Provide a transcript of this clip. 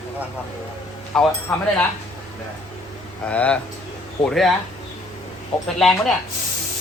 กำลังทำอยู่ครับ เอาทำให้ได้นะ ได้ เออขูดด้วยนะ อบเสร็จแรงปะเนี่ย